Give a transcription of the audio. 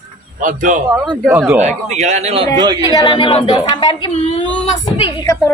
Londo. Londo. Londo. Iki tinggalane londo iki. Tinggalane londo. Sampean ki mesti iki keturunan.